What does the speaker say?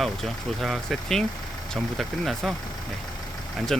나오죠. 조사각 세팅 전부 다 끝나서 네, 안전.